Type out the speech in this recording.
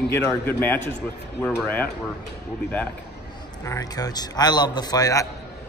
Get our good matches with where we're at, we'll be back. All right, Coach. I love the fight.